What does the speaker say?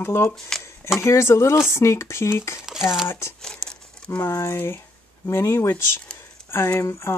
Envelope. And here's a little sneak peek at my mini, which I'm